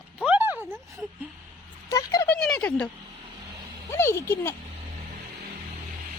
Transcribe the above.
പോടാ. ടക്കർ കുഞ്ഞിനെ കണ്ടു ഇങ്ങനെ ഇരിക്കുന്നെ.